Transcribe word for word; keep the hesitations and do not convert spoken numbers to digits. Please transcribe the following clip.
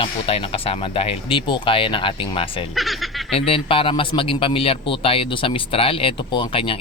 Lang po tayo ng kasama dahil di po kaya ng ating muscle. And then para mas maging pamilyar po tayo doon sa Mistral, ito po ang kanyang